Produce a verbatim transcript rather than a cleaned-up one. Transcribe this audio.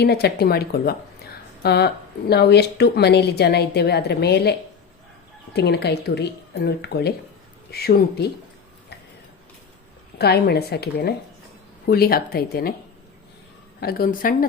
ಚಟ್ನಿ ಮಾಡಿಕೊಳ್ಳುವ. ನಾವು ಎಷ್ಟು ಮನೆಯಲ್ಲಿ ಜನ ಇದ್ದೇವೆ ಅದರ ಮೇಲೆ ತೆಂಗಿನಕಾಯಿ ತುರಿ ಅನ್ನು ಇಟ್ಕೊಳ್ಳಿ. ಶುಂಠಿ, ಕಾಯಿ ಮೆಣಸು ಹಾಕಿದ್ದೇನೆ, ಹುಳಿ ಹಾಕ್ತಾ ಇದ್ದೇನೆ. ಹಾಗೆ ಒಂದು ಸಣ್ಣ.